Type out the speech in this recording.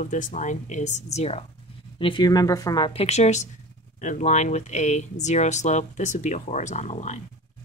Of this line is 0. And if you remember from our pictures, a line with a zero slope, this would be a horizontal line.